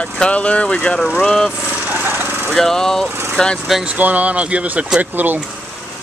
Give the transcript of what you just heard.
Color, we got a roof, we got all kinds of things going on. I'll give us a quick little